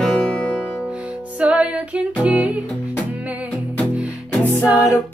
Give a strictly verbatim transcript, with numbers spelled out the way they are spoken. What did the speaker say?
So you can keep me inside of.